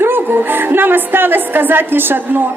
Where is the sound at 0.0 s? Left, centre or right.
Right.